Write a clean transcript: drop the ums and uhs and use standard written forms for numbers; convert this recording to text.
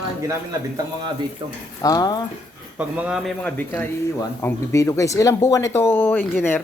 Hindi namin nabintang mga biik to. Ah, Pag mga may mga biik na naiiwan, ang bibilo guys. Ilang buwan ito, engineer?